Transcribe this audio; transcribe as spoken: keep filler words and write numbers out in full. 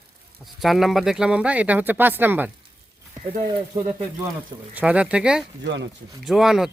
আচ্ছা, চার নাম্বার দেখলাম আমরা, এটা হচ্ছে পাঁচ নাম্বার। এটা সোজা থেকে জোয়ান হচ্ছে ভাই। ছ হাজার থেকে জোয়ান হচ্ছে। জোয়ান হচ্ছে।